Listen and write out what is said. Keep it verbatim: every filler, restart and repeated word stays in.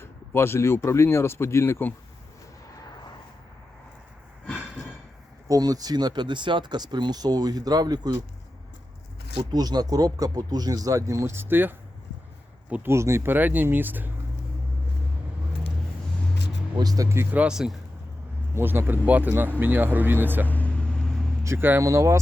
Важелі управління розподільником. Повноцінна п'ятдесятка з примусовою гідравлікою. Потужна коробка, потужні задні мости, потужний передній міст. Ось такий красень можна придбати на Міні-Агро Вінниця. Чекаємо на вас.